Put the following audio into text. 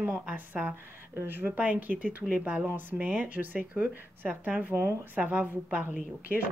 À ça. Je veux pas inquiéter tous les balances, mais je sais que certains vont, ça va vous parler, ok? Je